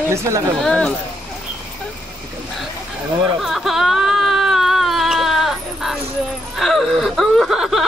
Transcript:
বিসমিল্লাহ।